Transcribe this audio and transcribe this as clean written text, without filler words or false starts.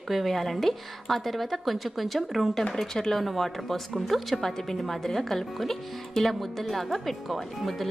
ఎక్కువ వేయాలండి. ఆ తర్వాత కొంచెం కొంచెం రూమ్ టెంపరేచర్లో ఉన్న వాటర్ పోసుకుంటూ చపాతీ పిండి మాదిరిగా కలుపుకొని ఇలా ముద్దల్లాగా పెట్టుకోవాలి.